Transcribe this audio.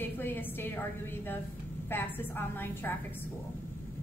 Safely is stated arguably the fastest online traffic school.